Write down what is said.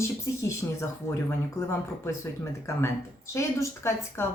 Психічні захворювання, коли вам прописують медикаменти. Ще є дуже така цікава.